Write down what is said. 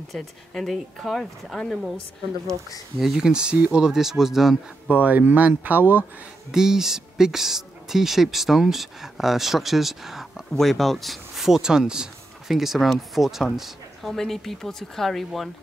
And they carved animals on the rocks. Yeah, you can see all of this was done by manpower. These big T-shaped stones, structures, weigh about 4 tons. I think it's around 4 tons. How many people to carry one?